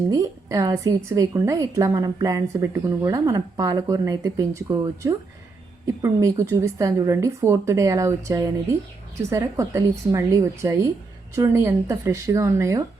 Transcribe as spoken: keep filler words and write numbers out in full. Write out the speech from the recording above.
Seeds వేయకుండా ఇట్లా మనం ప్లాంట్స్ పెట్టుకుని కూడా మనం పాలకూరను అయితే పెంచుకోవచ్చు. ఇప్పుడు మీకు చూపిస్తాను చూడండి, ఫోర్త్ డే ఎలా వచ్చాయి అనేది. చూసారా, కొత్త లీవ్స్ మళ్ళీ వచ్చాయి. చూడండి ఎంత ఫ్రెష్గా ఉన్నాయో.